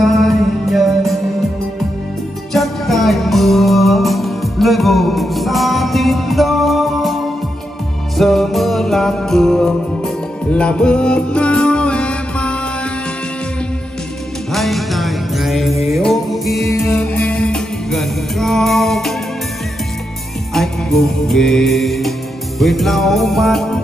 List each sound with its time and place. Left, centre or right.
0.0 s music: centre
2.5 s music: centre
8.2 s music: centre
14.5 s music: centre
20.5 s music: centre